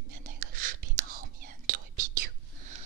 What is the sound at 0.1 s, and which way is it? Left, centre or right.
Whispering, right.